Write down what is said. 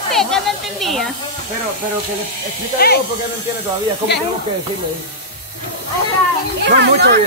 Que no entendía. Pero que le explícale vos porque no entiende todavía. ¿Cómo tenemos que decirle? No es mucho.